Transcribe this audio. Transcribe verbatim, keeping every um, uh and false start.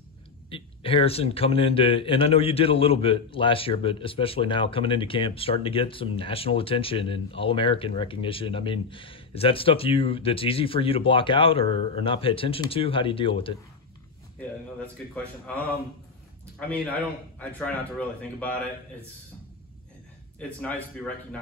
Harrison coming into, and I know you did a little bit last year, but especially now coming into camp, starting to get some national attention and All-American recognition. I mean, is that stuff you that's easy for you to block out or, or not pay attention to? How do you deal with it? Yeah, no, that's a good question. Um, I mean, I don't, I try not to really think about it. It's, it's nice to be recognized.